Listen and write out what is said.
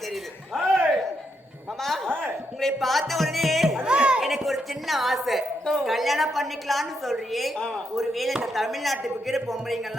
தெரியுது. மாமா, உங்களை பார்த்த உடனே எனக்கு ஒரு சின்ன ஆசை, கல்யாணம் பண்ணிக்கலாம்னு சொல்றியே. ஒருவேளை இந்த தமிழ்நாட்டுக்கு இருக்கிற பொம்பளைங்க.